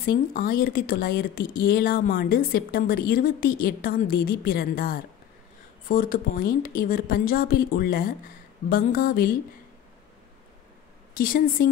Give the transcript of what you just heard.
சிங் 1907ஆம் ஆண்டு செப்டம்பர் 28ஆம் தேதி பிறந்தார். ஃபோர்த்து பாயிண்ட், இவர் பஞ்சாபில் உள்ள பங்காவில் கிஷன் சிங்.